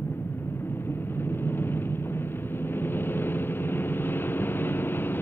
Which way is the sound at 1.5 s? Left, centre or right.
Left.